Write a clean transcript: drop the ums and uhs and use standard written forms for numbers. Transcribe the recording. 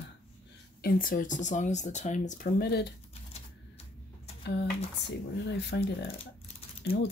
Inserts as long as the time is permitted. Let's see, where did I find it at? I know it's